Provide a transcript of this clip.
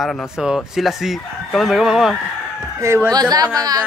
No? So sila si, come on, come on, come on. Hey, what's up, mga